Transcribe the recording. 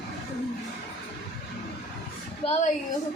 బాబాయ్.